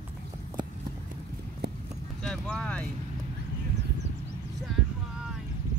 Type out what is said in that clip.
Serve, why? Serve, why?